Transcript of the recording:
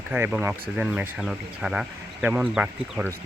এবং অক্সিজেন মেশানো ছাড়া তেমন বাড়তি খরচ।